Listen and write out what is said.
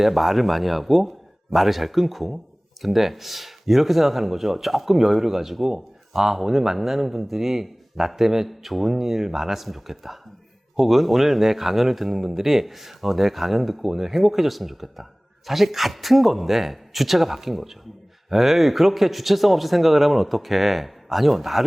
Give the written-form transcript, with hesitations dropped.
말을 많이 하고 말을 잘 끊고. 근데 이렇게 생각하는 거죠. 조금 여유를 가지고, 아, 오늘 만나는 분들이 나 때문에 좋은 일 많았으면 좋겠다. 혹은 오늘 내 강연을 듣는 분들이 내 강연 듣고 오늘 행복해졌으면 좋겠다. 사실 같은 건데 주체가 바뀐 거죠. 에이, 그렇게 주체성 없이 생각을 하면 어떡해. 아니요, 나를